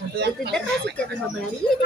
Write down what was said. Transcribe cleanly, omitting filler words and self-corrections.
Itu dah kasih kita babari.